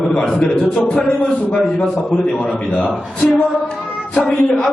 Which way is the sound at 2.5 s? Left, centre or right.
Centre.